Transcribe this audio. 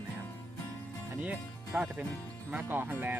นะครับ อันนี้ก็จะเป็นมะละกอฮอลแลนด์